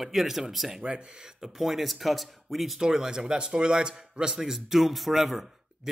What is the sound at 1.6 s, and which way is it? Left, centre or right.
Speech, centre.